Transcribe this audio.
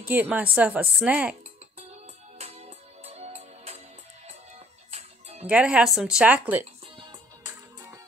Get myself a snack. Gotta have some chocolate.